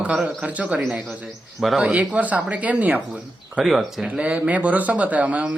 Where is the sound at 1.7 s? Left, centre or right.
Centre.